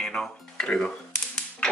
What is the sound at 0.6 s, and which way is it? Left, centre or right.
Speech, left.